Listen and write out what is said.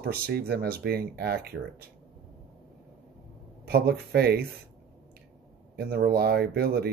Perceive them as being accurate. Public faith in the reliability